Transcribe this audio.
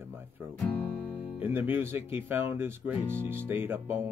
In my throat. In the music he found his grace. He stayed up all